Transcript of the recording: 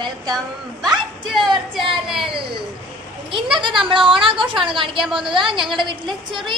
Welcome back to our channel. ഇന്നത്തെ നമ്മൾ ഓണാഘോഷമാണ് കാണിക്കാൻ പോകുന്നത്. ഞങ്ങളുടെ വീട്ടിലെ ചെറിയ